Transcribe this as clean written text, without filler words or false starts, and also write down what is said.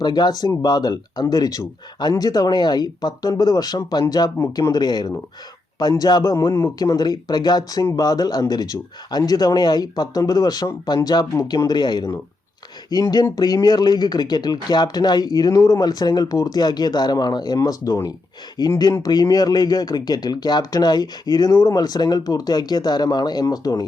പ്രകാശ് സിംഗ് ബാദൽ അന്തരിച്ചു. 5 തവണയായി 19 വർഷം പഞ്ചാബ് മുഖ്യമന്ത്രിയായിരുന്നു. പഞ്ചാബ് മുൻ മുഖ്യമന്ത്രി പ്രകാശ് സിംഗ് ബാദൽ അന്തരിച്ചു. 5 തവണയായി 19 വർഷം പഞ്ചാബ് മുഖ്യമന്ത്രിയായിരുന്നു. Indian premier league ക്രിക്കറ്റിൽ ക്യാപ്റ്റനായി 200 മത്സരങ്ങൾ പൂർത്തിയാക്കിയ താരമാണ് MS Dhoni. Indian premier league ക്രിക്കറ്റിൽ ക്യാപ്റ്റനായി 200 മത്സരങ്ങൾ പൂർത്തിയാക്കിയ താരമാണ് MS Dhoni.